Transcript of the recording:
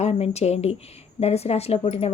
Comment చేయండి. ధనుసు రాశిలో పుట్టిన.